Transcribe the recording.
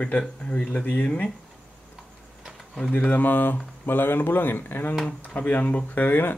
අපිට ඇවිල්ලා තියෙන්නේ. ඔය විදිහට තමයි බලා ගන්න පුළුවන් වෙන්නේ. එහෙනම් අපි අන්බොක්ස් කරගෙන.